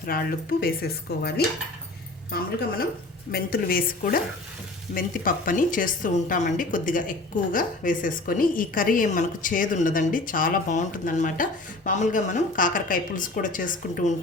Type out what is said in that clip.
రాళ్ళుప్పు వేసేసుకోవాలి. మామూలుగా మనం మెంతులు వేసి కూడా మెంతి పప్పని చేస్తూ ఉంటామండి. కొద్దిగా ఎక్కువగా వేసేసుకొని ఈ కర్రీ ఏం మనకు చేదు ఉండదండి, చాలా బాగుంటుందన్నమాట. మామూలుగా మనం కాకరకాయ పులుసు కూడా చేసుకుంటూ ఉంటాం.